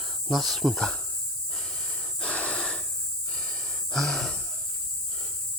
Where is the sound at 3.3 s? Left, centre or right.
Centre.